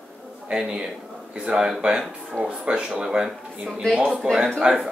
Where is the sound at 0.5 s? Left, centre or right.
Centre.